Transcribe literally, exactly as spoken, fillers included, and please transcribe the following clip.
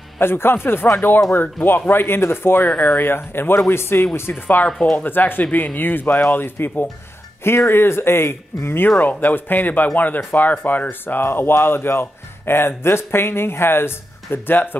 As we come through the front door, we walk right into the foyer area, and what do we see? We see the fire pole that's actually being used by all these people. Here is a mural that was painted by one of their firefighters uh, a while ago, and this painting has the depth of